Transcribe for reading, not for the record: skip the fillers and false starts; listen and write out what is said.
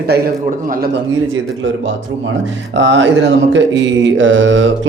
ടൈലൊക്കെ കൊടുത്ത് നല്ല ഭംഗിയിൽ ചെയ്തിട്ടുള്ള ഒരു ബാത്റൂമാണ്. ഇതിനെ നമുക്ക് ഈ